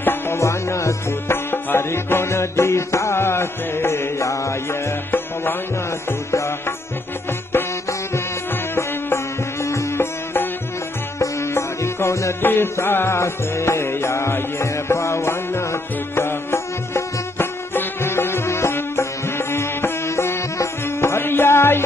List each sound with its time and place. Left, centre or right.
0.0 s music: left
0.4 s music: left
1.5 s music: left
5.1 s music: left
8.7 s music: left
9.9 s music: left
11.1 s music: left
12.4 s music: left